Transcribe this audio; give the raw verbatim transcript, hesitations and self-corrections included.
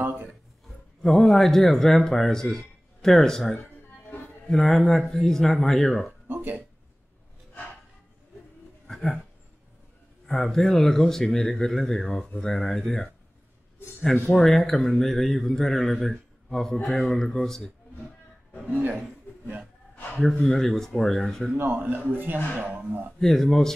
Okay. The whole idea of vampires is parasite. You know, I'm not, he's not my hero. Okay. Uh, Bela Lugosi made a good living off of that idea. And Forry Ackerman made an even better living off of Bela Lugosi. Okay. Yeah. You're familiar with Forry, aren't you? No, with him, no, I'm not. He is the most